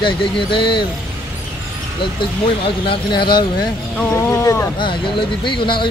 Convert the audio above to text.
ចេះនិយាយគ្នាទេលើកទី1មកឲ្យកណាត់ឈ្នះទៅហ៎ អូ បាទយើងលើកទី2កណាត់ឲ្យ។